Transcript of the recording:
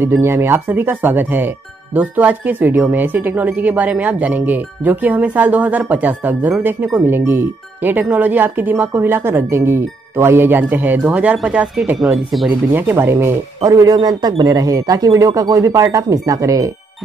दुनिया में आप सभी का स्वागत है। दोस्तों, आज की इस वीडियो में ऐसी टेक्नोलॉजी के बारे में आप जानेंगे जो कि हमें साल 2050 तक जरूर देखने को मिलेंगी। ये टेक्नोलॉजी आपके दिमाग को हिलाकर रख देंगी। तो आइए जानते हैं 2050 की टेक्नोलॉजी से भरी दुनिया के बारे में, और वीडियो में अंत तक बने रहे ताकि वीडियो का कोई भी पार्ट आप मिस ना करें।